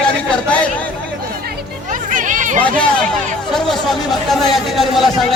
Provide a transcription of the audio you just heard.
ठिकाणी करतायत. माझ्या सर्व स्वामी भक्तांना या ठिकाणी मला सांगायचं.